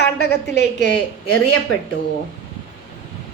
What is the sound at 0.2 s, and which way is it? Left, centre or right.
Speech, left.